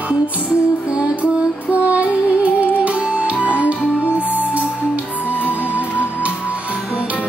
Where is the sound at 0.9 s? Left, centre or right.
Right.